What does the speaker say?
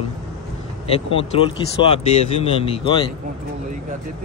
É controle que só a B, viu, meu amigo? Olha. Tem controle aí que até.